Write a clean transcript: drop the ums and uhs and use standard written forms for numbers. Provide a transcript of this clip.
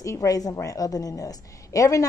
Eat Raisin Bran other than us. Every now